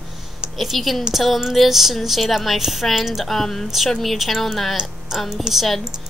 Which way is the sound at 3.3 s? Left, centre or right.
Centre.